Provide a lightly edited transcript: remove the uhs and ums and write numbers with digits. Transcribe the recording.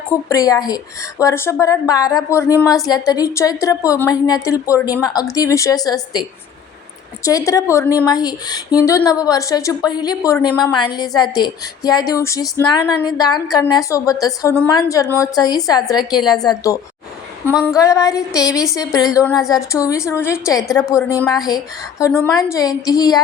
खूप प्रिय आहे. वर्षभरात 12 पौर्णिमा असल्या तरी चैत्र महिन्यातील पौर्णिमा अगदी विशेष असते. चैत्र पौर्णिमा ही हिंदू नववर्षाची पहिली पौर्णिमा मानली जाते. या दिवशी स्नान आणि दान करण्यासोबतच हनुमान जन्मोत्सवही साजरा केला जातो. मंगळवारी 23 एप्रिल 2024 रोजी चैत्र पौर्णिमा आहे. हनुमान जयंती ही या.